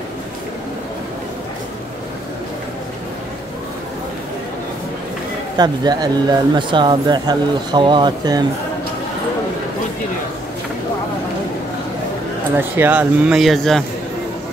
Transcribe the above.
تبدأ المسابح، الخواتم، الأشياء المميزة.